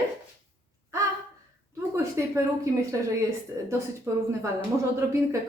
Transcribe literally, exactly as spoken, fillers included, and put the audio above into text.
A długość tej peruki myślę, że jest dosyć porównywalna. Może odrobinkę.